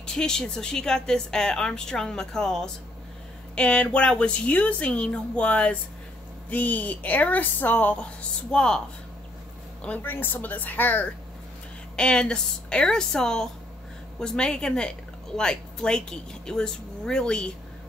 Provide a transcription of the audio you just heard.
Beautician, so she got this at Armstrong McCall's. And what I was using was the aerosol Suave. Let me bring some of this hair. And the aerosol was making it like flaky. It was really